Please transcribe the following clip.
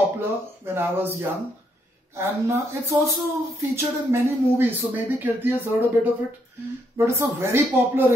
Popular when I was young, and it's also featured in many movies, so maybe Kirti has heard a bit of it, but it's a very popular.